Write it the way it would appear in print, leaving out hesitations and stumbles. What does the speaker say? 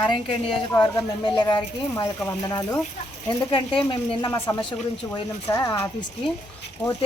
నారాయణఖేడ్ నియోజకవర్గం ఎమ్మెల్యే గారికి మా యొక్క వందనాలు. ఎందుకంటే మేము నిన్న మా సమస్య గురించి పోయినాం సార్ ఆఫీస్కి. పోతే.